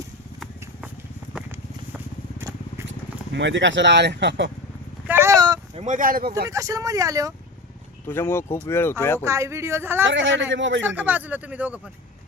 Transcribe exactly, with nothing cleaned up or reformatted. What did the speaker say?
मध्ये कशाला आले? काय हो? मध्ये आले बाबा. तुम्ही कशाला मध्ये आले हो? तुझ्यामुळे खूप वेळ होतोय आपण. अहो, काय व्हिडिओ झाला असता का सारखं साईडला ते नाही? सारखं मोबाईल घेऊन तुम्ही. बाजूला तुम्ही दोघं पण.